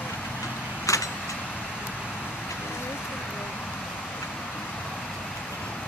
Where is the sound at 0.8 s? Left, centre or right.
Left.